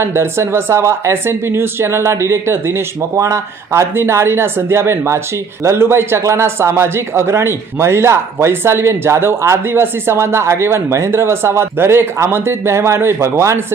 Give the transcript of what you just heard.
દર્શન Vasava, SNP news ચેનલના director Dinesh Makwana, આજની નારીના સંધ્યાબેન માછી, લલ્લુભાઈ ચકલાના સામાજિક અગ્રણી મહિલા વૈશાલીબેન જાદવ, આદિવાસી સમાજના આગેવાન મહેન્દ્ર વસાવા, દરેક આમંત્રિત મહેમાનોએ ભગવાન.